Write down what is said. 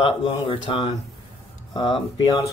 Lot longer time. To be honest.